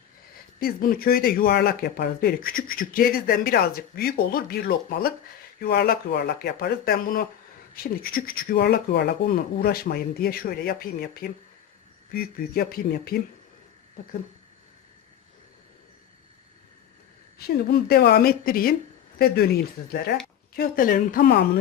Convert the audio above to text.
Biz bunu köyde yuvarlak yaparız. Böyle küçük küçük, cevizden birazcık büyük olur, bir lokmalık yuvarlak yuvarlak yaparız. Ben bunu şimdi küçük küçük yuvarlak yuvarlak onunla uğraşmayayım diye şöyle yapayım yapayım. Büyük büyük yapayım yapayım. Bakın. Şimdi bunu devam ettireyim ve döneyim sizlere. Köftelerin tamamını